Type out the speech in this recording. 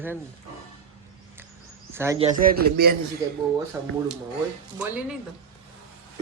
સાજા છે એટલે બેન છે કઈ બહુ ઓછા મૂડમાં હોય. બોલી નહીં તો.